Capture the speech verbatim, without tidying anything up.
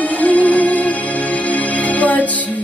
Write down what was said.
What you